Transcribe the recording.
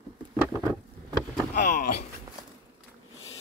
Oh.